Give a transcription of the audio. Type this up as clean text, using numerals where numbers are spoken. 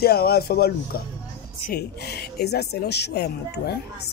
Te, awa fa baluka. Te, eza selon choix ya motu, hein.